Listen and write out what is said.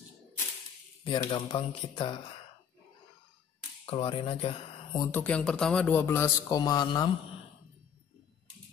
Biar gampang kita keluarin aja. Untuk yang pertama 12,6.